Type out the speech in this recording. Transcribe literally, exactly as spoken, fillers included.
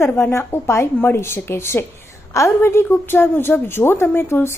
કરવાના ઉપાય મળી શકે છે. આયુર્વેદિક ઉપચાર મુજબ જો તમે તુલસી